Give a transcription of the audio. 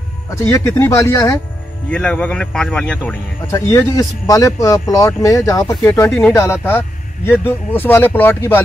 अच्छा, ये कितनी बालियां हैं? ये लगभग हमने 5 बालियां तोड़ी हैं। अच्छा, ये जो इस वाले प्लॉट में जहाँ पर K20 नहीं डाला था, ये उस वाले प्लॉट की बाली।